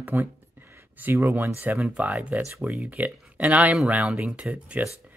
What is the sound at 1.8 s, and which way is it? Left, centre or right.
Speech, centre.